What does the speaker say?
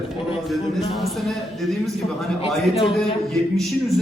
Oranı dediniz. Bu sene dediğimiz gibi hani Etkili AYT'de olacak. 70'in üzerinde.